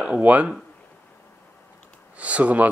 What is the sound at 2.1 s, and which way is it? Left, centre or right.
Speech, centre.